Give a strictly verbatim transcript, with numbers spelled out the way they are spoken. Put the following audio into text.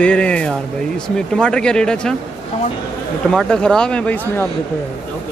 दे रहे हैं यार भाई। इसमें टमाटर क्या रेट है? अच्छा टमाटर ख़राब है भाई इसमें, आप देखो यार।